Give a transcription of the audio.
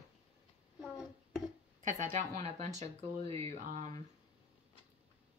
Mom. Because I don't want a bunch of glue.